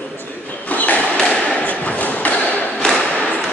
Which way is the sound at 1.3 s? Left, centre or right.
Left.